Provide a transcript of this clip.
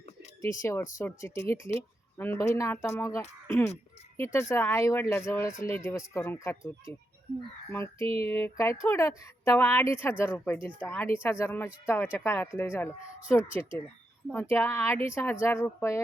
ती शेवट सोडचिठ्ठी घेतली आणि बहीण आता मग इथंच आईवडिलाजवळच लय दिवस करून खात होती. मग ती काय थोडं तेव्हा 2,500 रुपये दिलं तर 2,500 म्हणजे तेव्हाच्या काळात लय झालं सोडचिठ्ठीला. मग त्या 2,500 रुपये.